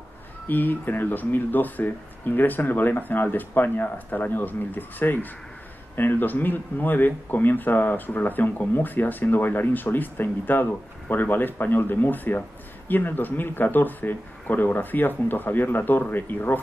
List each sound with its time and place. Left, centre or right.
0.5 s speech: left